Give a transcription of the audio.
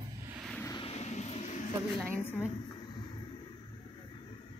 सभी लाइंस में।